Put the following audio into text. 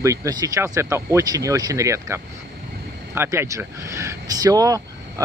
Быть, но сейчас это очень и очень редко. Опять же, все.